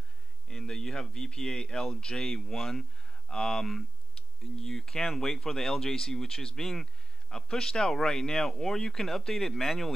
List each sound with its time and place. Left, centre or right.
0.5 s speech: centre